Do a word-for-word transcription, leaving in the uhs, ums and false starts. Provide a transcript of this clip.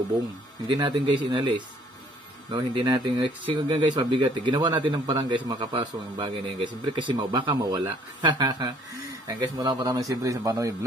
Bubong. Hindi natin guys inalis. No, hindi natin kasi guys mabigat eh. Ginawa natin ng parang guys makapasok ang bagay na yun guys. Siyempre kasi baka mawala. Ayan guys, mula pa naman siyempre sa Panoy Vlog.